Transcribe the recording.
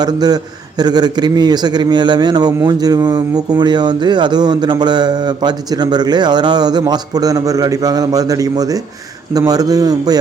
மருந்து இருக்கிற கிருமி, விஷக்கிருமி எல்லாமே நம்ம மூஞ்சி மூக்கு மூலியம் வந்து அதுவும் வந்து நம்மளை பாதிச்சு நண்பர்களே. அதனால் வந்து மாஸ்க் போட்டு தான் நண்பர்கள் அடிப்பாங்க. அந்த மருந்து அடிக்கும் போது இந்த மருந்து ரொம்ப.